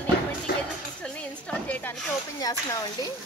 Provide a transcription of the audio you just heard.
20 kg క్రిస్టల్ని install చేయడానికి open చేస్తున్నామండి.